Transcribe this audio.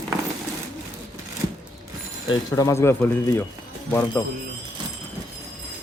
এই ছোটো মাছগুলো ফেলে দিও, বরফ দাও।